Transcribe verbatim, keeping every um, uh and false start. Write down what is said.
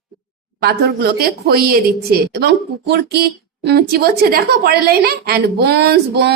পাথরগুলোকে খইয়ে দিচ্ছে। এবং কুকুর কি উম, চিবোচ্ছে দেখো পরের লাইনে, অ্যান্ড বোনস।